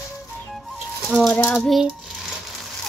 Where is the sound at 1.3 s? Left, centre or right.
Centre.